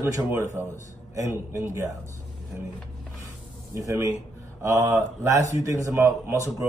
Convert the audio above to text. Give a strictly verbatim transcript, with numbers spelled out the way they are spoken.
With your water, fellas, and, and gals. You feel me? You feel me? Uh, last few things about muscle growth.